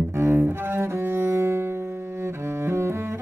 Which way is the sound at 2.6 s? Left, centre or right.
Right.